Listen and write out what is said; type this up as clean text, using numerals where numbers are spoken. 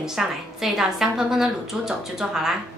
上来，这一道香喷喷的卤猪肘就做好啦。